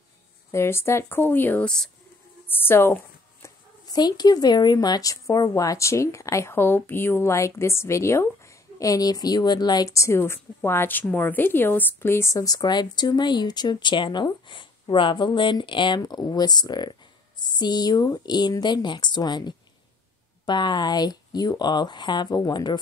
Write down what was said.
There's that coleus. So thank you very much for watching. I hope you like this video. And if you would like to watch more videos, please subscribe to my YouTube channel, Rovelyn M. Whistler. See you in the next one. Bye. You all have a wonderful